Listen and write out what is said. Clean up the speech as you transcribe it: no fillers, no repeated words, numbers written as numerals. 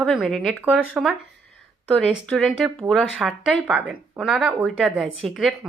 হবে ম্যারিনেট করার সময়, তো রেস্টুরেন্টের পুরো স্বাদটাই পাবেন। ওনারা ওইটা দেয় সিক্রেট।